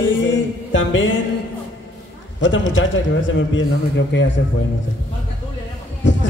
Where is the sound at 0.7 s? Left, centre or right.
Left.